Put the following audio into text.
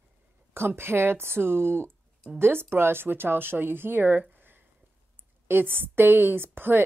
Compared to this brush, which I'll show you here, it stays put.